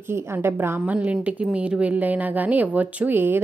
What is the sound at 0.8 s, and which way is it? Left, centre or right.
A woman's voice, right.